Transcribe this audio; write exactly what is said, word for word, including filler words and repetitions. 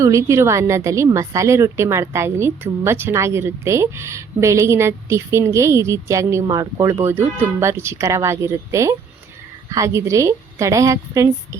ಉಳಿದಿರುವ ಅನ್ನದಲ್ಲಿ ಮಸಾಲೆ ರೊಟ್ಟಿ ಮಾಡ್ತಾಯಿದ್ದೀನಿ. ತುಂಬ ಚೆನ್ನಾಗಿರುತ್ತೆ. ಬೆಳಗಿನ ಟಿಫಿನ್ಗೆ ಈ ರೀತಿಯಾಗಿ ನೀವು ಮಾಡ್ಕೊಳ್ಬೋದು, ತುಂಬ ರುಚಿಕರವಾಗಿರುತ್ತೆ. ಹಾಗಿದ್ರೆ ತಡ ಯಾಕೆ ಫ್ರೆಂಡ್ಸ್?